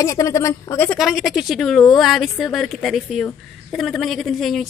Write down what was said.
Banyak teman-teman. Oke, sekarang kita cuci dulu, habis itu baru kita review. Oke teman-teman, ikutin saya nyuci.